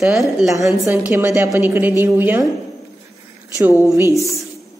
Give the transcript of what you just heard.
तर लहान संख्येमध्ये आपण इकडे लिहूया 24.